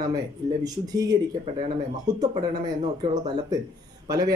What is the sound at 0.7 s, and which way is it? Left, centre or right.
Speech, centre.